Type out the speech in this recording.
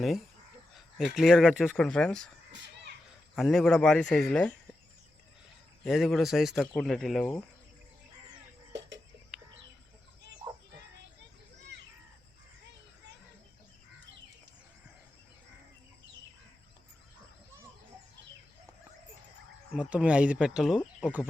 మీరు క్లియర్గా చూసుకోండి ఫ్రెండ్స్. అన్నీ కూడా భారీ సైజులే, ఏది కూడా సైజు తక్కువ ఉండేటి లేవు. మొత్తం 5 పెట్టెలు ఒక.